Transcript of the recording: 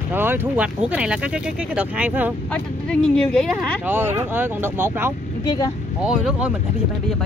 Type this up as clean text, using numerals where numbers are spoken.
Trời ơi, thu hoạch. Ủa cái này là cái đợt 2 phải không? Nhiều vậy đó hả? Trời đất ơi, còn đợt 1 đâu? Kia kìa. Ôi đất ơi, mình bây giờ.